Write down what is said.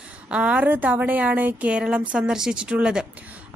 6 തവണയാണ് കേരളം സന്ദർശിച്ചിട്ടുള്ളത്.